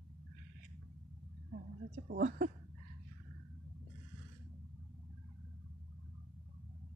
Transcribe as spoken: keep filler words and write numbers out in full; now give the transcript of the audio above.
О, уже тепло.